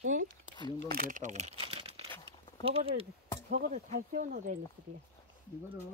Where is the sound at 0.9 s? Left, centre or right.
Right.